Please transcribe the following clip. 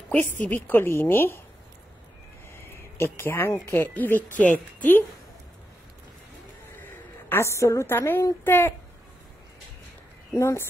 Questi piccolini e che anche i vecchietti assolutamente non.